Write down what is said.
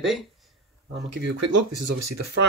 I'll give you a quick look. This is obviously the front.